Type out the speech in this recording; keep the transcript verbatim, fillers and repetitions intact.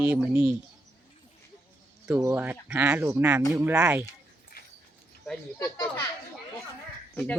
มื้อนี้ ตรวจหาโรคน้ำยุงลาย สิ